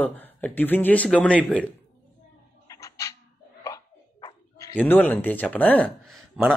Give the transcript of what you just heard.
Tiffin చేసి గమ్మునైపోయాడు. ఎందువల్లంటే చెప్పనా, మన